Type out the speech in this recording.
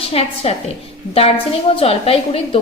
স্যাঁতস্যাঁতে। দার্জিলিং ও জলপাইগুড়ির।